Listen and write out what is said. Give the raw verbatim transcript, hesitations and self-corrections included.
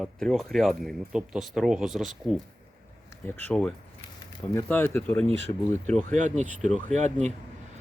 Трьохрядний, ну, тобто старого зразку. Якщо ви пам'ятаєте, то раніше були трьохрядні, чотирьохрядні.